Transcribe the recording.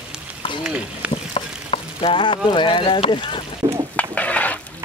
तातो भइरहेको थियो।